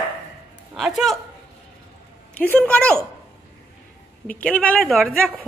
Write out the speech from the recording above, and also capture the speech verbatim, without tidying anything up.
আছো, হিসুন করো। বিকেলবেলায় দরজা।